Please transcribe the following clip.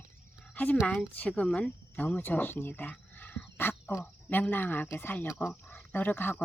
하지만 지금은 너무 좋습니다. 밝고 명랑하게 살려고 노력하고.